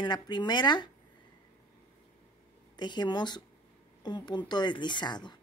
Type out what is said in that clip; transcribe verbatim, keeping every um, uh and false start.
En la primera tejemos un punto deslizado.